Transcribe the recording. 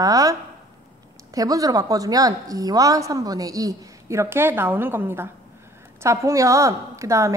대분수로 바꿔주면 2와 3분의 2 이렇게 나오는 겁니다. 자, 보면 그 다음에.